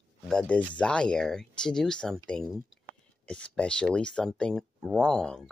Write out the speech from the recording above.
The desire to do something, especially something wrong.